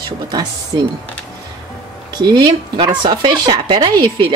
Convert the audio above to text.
Deixa eu botar assim. Aqui, agora é só fechar. Pera aí, filha.